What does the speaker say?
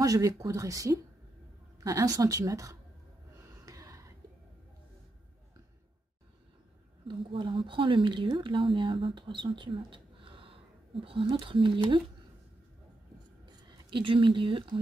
Moi, je vais coudre ici à 1 cm. Donc voilà, on prend le milieu. Là, on est à 23 cm. On prend notre milieu et du milieu, on